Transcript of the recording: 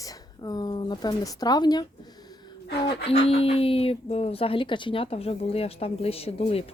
Напевне, з травня. І взагалі каченята вже були аж там ближче до липня.